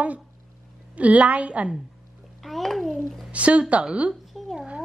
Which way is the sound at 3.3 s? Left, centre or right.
Right.